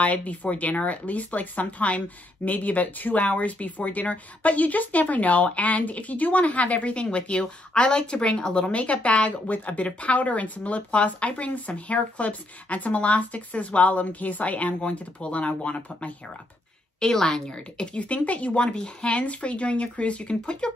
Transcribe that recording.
Before dinner, at least like sometime maybe about 2 hours before dinner, but you just never know. And if you do want to have everything with you, I like to bring a little makeup bag with a bit of powder and some lip gloss. I bring some hair clips and some elastics as well in case I am going to the pool and I want to put my hair up. A lanyard. If you think that you want to be hands-free during your cruise, you can put your